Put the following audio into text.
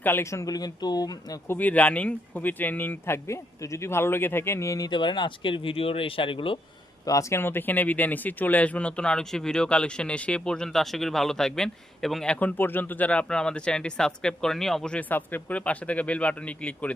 কালেকশনগুলো কিন্তু খুবই রানিং, খুবই ট্রেন্ডিং থাকবে। তো যদি ভালো লেগে থাকে নিয়ে নিতে পারেন আজকের ভিডিওর এই শাড়িগুলো। তো আজকের মতো এখানে বিদায় নিচ্ছি, চলে আসবো নতুন আরেকটি ভিডিও কালেকশনে। সে পর্যন্ত আশা করি ভালো থাকবেন। এবং এখন পর্যন্ত যারা আপনারা আমাদের চ্যানেলটি সাবস্ক্রাইব করেননি, অবশ্যই সাবস্ক্রাইব করে পাশে থাকা বেল বাটনটি ক্লিক করে।